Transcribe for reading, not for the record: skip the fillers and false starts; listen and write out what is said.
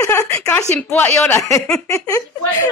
佮新妇仔约来。